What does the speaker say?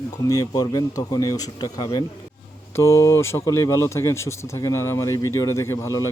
ঘুমিয়ে পড়বেন, তখন এই ওষুধটা খাবেন। তো সকলেই ভালো থাকেন, সুস্থ থাকেন। আর আমার এই ভিডিওটা দেখে ভালো লাগে।